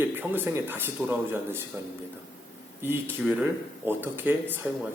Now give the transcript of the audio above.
평생에 다시 돌아오지 않는 시간입니다. 이 기회를 어떻게 사용할